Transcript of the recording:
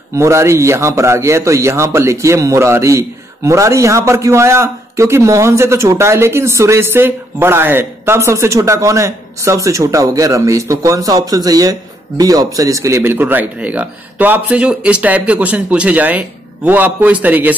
मुरारी यहां पर आ गया है, तो यहां पर लिखिए मुरारी। मुरारी यहां पर क्यों आया? क्योंकि मोहन से तो छोटा है लेकिन सुरेश से बड़ा है। तब सबसे छोटा कौन है? सबसे छोटा हो गया रमेश। तो कौन सा ऑप्शन सही है? बी ऑप्शन इसके लिए बिल्कुल राइट रहेगा। तो आपसे जो इस टाइप के क्वेश्चन पूछे जाएं वो आपको इस तरीके से।